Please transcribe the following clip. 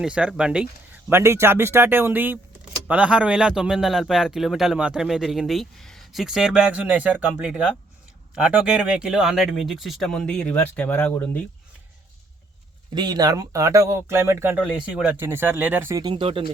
Sir బండి చాబీ స్టార్టే ఉంది. 16,946 కిలోమీటర్లు మాత్రమే తిరిగింది. 6 ఎయిర్ బ్యాగ్స్ ఉన్నాయి సార్ కంప్లీట్గా. Auto care vehicle, Android music system ఉంది, రివర్స్ కెమెరా కూడా ఉంది. ఇది auto climate control AC కూడా వచ్చింది sir. Leather seating తోటి ఉంది.